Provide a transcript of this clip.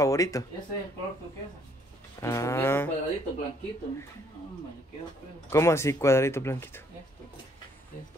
Favorito. Ese es el color turquesa. Ah. Cuadradito, blanquito. No, hombre, quedó feo. ¿Cómo así cuadradito blanquito? Esto.